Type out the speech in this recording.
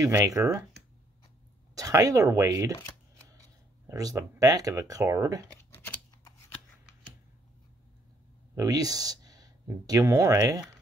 Shoemaker, Tyler Wade. There's the back of the card. Luis Guillorme.